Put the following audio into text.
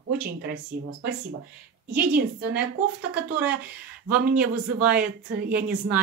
Очень красиво, спасибо. Единственная кофта, которая во мне вызывает, я не знаю,